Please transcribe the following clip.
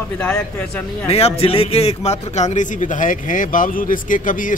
विधायक तो ऐसा नहीं है। नहीं, आप जिले के एकमात्र कांग्रेसी विधायक हैं, बावजूद इसके कभी ये।